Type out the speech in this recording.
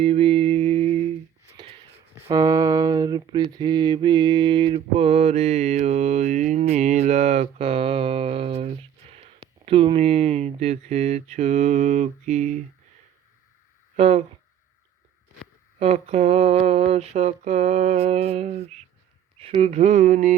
আর পৃথিবীর পরে ওই নীল আকাশ তুমি দেখেছ কি? আকাশ আকাশ শুধু।